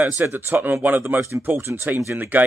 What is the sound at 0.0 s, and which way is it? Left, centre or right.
Speech, right.